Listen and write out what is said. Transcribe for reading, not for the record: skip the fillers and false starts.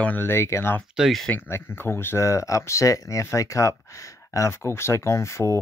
In the league, and I do think they can cause an upset in the FA Cup. And I've also gone for